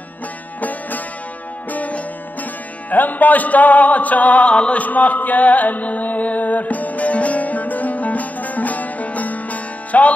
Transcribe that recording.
En başta çalışmak gelir.